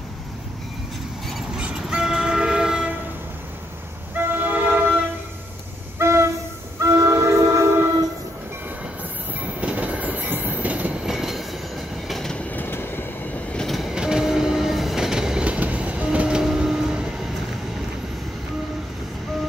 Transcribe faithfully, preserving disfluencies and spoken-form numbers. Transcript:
(no speech)